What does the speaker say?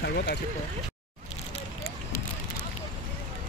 I go 34.